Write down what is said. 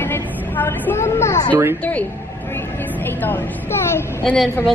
And it's how does it? Mama. Three. Three. Three is $8. And then for both.